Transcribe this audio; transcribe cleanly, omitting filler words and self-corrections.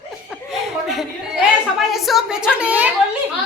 এ সবাই এসো পেছনে।